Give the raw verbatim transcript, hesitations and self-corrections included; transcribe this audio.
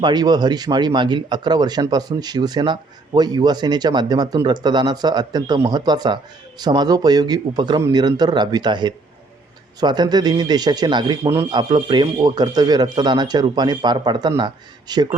माळी व हरीश माळी मागील अकरा वर्षांपासून शिवसेना व युवासेनेच्या माध्यमातून रक्तदानाचा अत्यंत महत्त्वाचा समाजोपयोगी उपक्रम निरंतर राबवित आहेत. स्वातंत्र्यदिनी देशाचे नागरिक म्हणून आपलं प्रेम व कर्तव्य रक्तदानाच्या रूपाने पार पाडताना शेकडो.